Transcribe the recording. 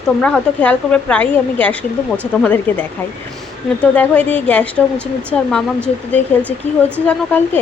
তোমরা হয়তো খেয়াল করবে প্রায়ই আমি গ্যাস কিন্তু মোছা তোমাদেরকে দেখাই। তো দেখো এদিকে গ্যাসটাও মুছে নিচ্ছে, আর মামাম যেহেতু দিয়ে খেলছে। কি হয়েছে জানো, কালকে?